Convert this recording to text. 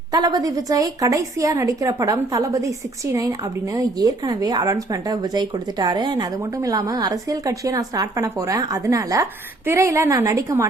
தளபதி விஜய் கடைசியா நடிக்கிற படம் தளபதி 69 அப்படின்னு ஏற்கனவே அனௌன்ஸ்மெண்ட்டை விஜய் கொடுத்துட்டாரு. And அது மட்டும் இல்லாம அரசியல் கட்சியை நான் ஸ்டார்ட் பண்ண போறேன், அதனால திரையில நான் நடிக்க மாட்டேன்.